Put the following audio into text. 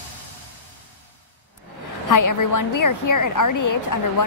Hi everyone, we are here at RDH Under One